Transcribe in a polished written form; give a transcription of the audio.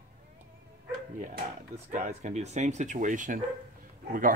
Yeah, this guy's gonna be the same situation.